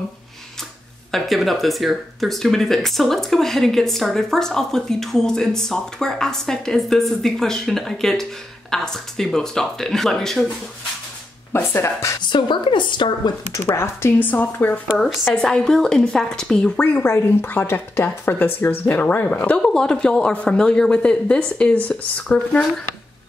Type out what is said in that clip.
I've given up this year. There's too many things. So let's go ahead and get started. First off with the tools and software aspect, as this is the question I get asked the most often. Let me show you my setup. So we're gonna start with drafting software first, as I will in fact be rewriting Project Death for this year's NaNoWriMo. Though a lot of y'all are familiar with it, this is Scrivener.